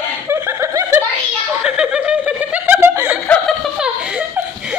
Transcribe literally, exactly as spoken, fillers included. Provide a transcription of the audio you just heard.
Maria!